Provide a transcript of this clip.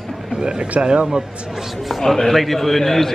Ik zei ja, maar het ligt hier voor je neus.